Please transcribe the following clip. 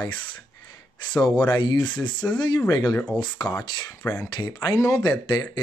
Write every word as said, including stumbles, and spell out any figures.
So what I use is your regular old Scotch brand tape. I know that there